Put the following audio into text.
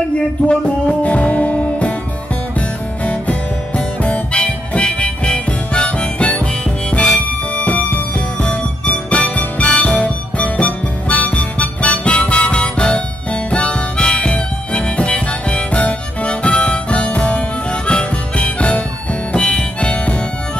Tu amor.